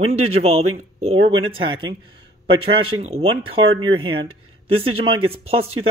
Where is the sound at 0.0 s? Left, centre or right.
Right.